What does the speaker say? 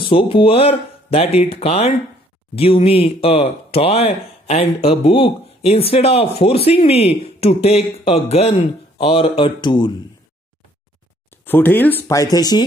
So poor that it can't give me a toy and a book instead of forcing me to take a gun or a tool. Foothills, पायथ्याशी.